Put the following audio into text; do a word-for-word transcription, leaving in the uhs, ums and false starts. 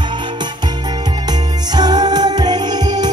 설레임.